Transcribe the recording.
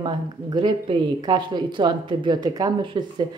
Ma grypy i kaszle i co, antybiotykami wszyscy.